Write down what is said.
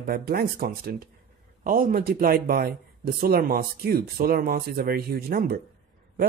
By Planck's constant, all multiplied by the solar mass cube. Solar mass is a very huge number. Well,